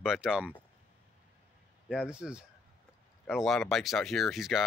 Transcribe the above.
But yeah, this is got a lot of bikes out here. He's got